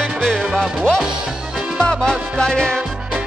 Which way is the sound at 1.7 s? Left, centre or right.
Centre.